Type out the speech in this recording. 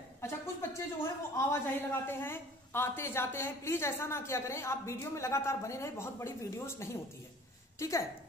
अच्छा, कुछ बच्चे जो हैं वो आवाजाही लगाते हैं, आते जाते हैं, प्लीज ऐसा ना किया करें, आप वीडियो में लगातार बने रहे, बहुत बड़ी वीडियोस नहीं होती है, ठीक है।